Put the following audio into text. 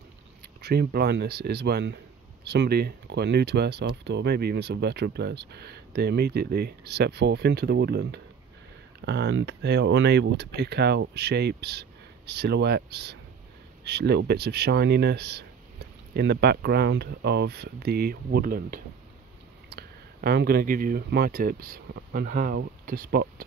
Tree blindness is when somebody quite new to airsoft, or maybe even some veteran players, they immediately set forth into the woodland and they are unable to pick out shapes, silhouettes, little bits of shininess in the background of the woodland. I'm going to give you my tips on how to spot